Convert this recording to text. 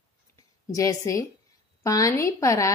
जैसे पानी परा।